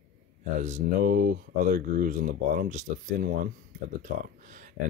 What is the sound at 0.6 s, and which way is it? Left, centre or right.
Speech, right.